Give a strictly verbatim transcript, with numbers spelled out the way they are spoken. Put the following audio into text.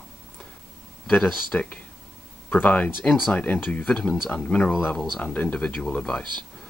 Vitastiq provides insight into vitamins and mineral levels and individual advice.